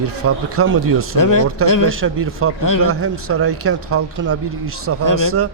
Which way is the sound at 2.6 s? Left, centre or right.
Left.